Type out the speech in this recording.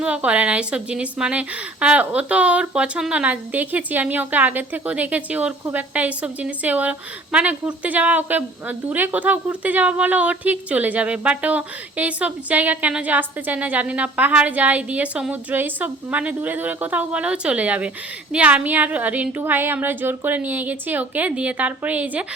করে না এইসব জিনিস, মানে ও তো ওর পছন্দ না। দেখেছি আমি ওকে আগের থেকেও দেখেছি, ওর খুব একটা এইসব জিনিসে ওর মানে ঘুরতে যাওয়া, ওকে দূরে কোথাও ঘুরতে যাওয়া বলো ও ঠিক চলে যাবে, বাট ও এইসব জায়গা কেন যে আসতে চায় না জানি না। পাহাড় যায় দিয়ে সমুদ্র এইসব মানে দূরে দূরে কোথাও বলো চলে যাবে। দিয়ে আমি আর রিন্টু ভাই আমরা জোর করে নিয়ে গেছি ওকে। দিয়ে তারপরে এই যে।